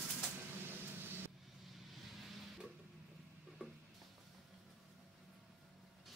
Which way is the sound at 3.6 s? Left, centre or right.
Right.